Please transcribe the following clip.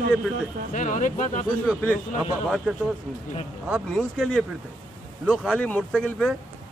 लिए फिरते। सर और एक बात आप प्लीज आप बात करते हो, आप न्यूज़ के लिए फिरते लोग खाली मोटरसाइकिल पे।